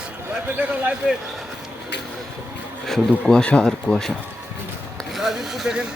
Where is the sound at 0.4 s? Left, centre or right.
Right.